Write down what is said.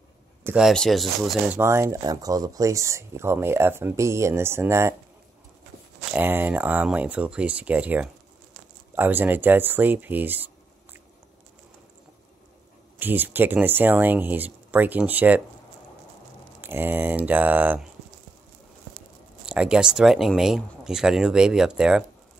The guy upstairs is losing his mind. I called the police. He called me F and B and this and that. And I'm waiting for the police to get here. I was in a dead sleep. He's kicking the ceiling. He's breaking shit. And I guess threatening me. He's got a new baby up there.